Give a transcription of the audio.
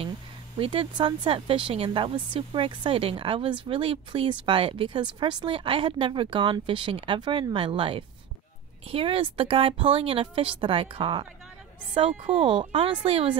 We did sunset fishing and that was super exciting. I was really pleased by it because personally I had never gone fishing ever in my life. Here is the guy pulling in a fish that I caught. So cool. Honestly, it was